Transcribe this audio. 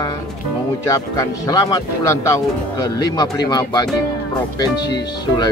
Mengucapkan selamat ulang tahun ke-55 bagi Provinsi Sulawesi.